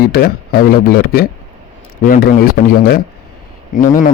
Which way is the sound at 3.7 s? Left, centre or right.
Left.